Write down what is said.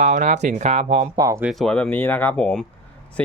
ๆนะครับ สินค้าพร้อมปอกสวยๆแบบนี้นะครับผม